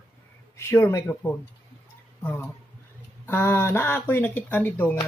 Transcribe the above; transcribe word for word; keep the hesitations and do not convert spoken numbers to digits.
Shure microphone. Oh. Ah, naa ako'y nakita dito nga.